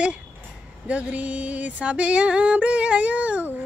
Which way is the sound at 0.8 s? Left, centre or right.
Right.